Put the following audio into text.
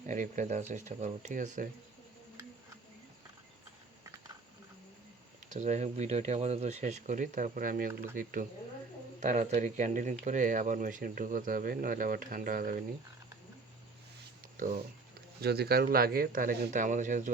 Reply দেওয়ার চেষ্টা করবো, ঠিক আছে? তো যাই হোক, ভিডিওটি আপাতত শেষ করি, তারপরে আমি এগুলোকে একটু তাড়াতাড়ি ক্যান্ডেলিং করে আবার মেশিন ঢুকাতে হবে, নইলে আবার ঠান্ডা হয়ে যাবে নি। তো যদি কারো লাগে তাহলে কিন্তু আমাদের সাথে।